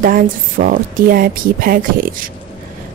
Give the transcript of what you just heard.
Stands for DIP package.